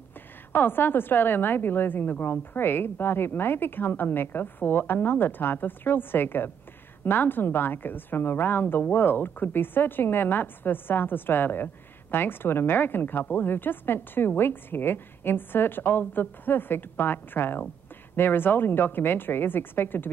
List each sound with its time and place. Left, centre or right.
0.5 s a woman's voice: left